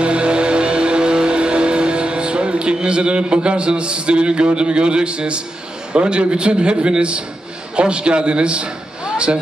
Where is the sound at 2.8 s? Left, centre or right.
Right.